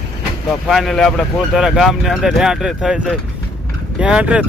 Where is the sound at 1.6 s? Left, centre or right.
Centre.